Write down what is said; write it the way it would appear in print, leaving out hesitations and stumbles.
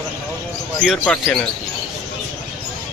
Pure Persian আর কি।